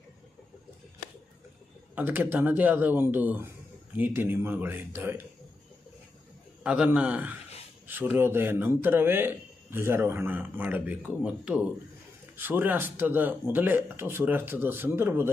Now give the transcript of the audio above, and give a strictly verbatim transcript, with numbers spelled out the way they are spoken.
ಅದಕ್ಕೆ ತನ್ನದೇ ಆದ ಒಂದು ನೀತಿ ನಿಯಮಗಳಿದ್ದಾವೆ. ಅದನ್ನು ಸೂರ್ಯೋದಯ ನಂತರವೇ ಧ್ವಜಾರೋಹಣ ಮಾಡಬೇಕು ಮತ್ತು ಸೂರ್ಯಾಸ್ತದ ಮೊದಲೇ ಅಥವಾ ಸೂರ್ಯಾಸ್ತದ ಸಂದರ್ಭದಲ್ಲಿ.